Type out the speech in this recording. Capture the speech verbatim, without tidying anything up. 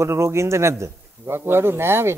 රෝගීන්ද නැද්ද? වකුගඩු නෑ.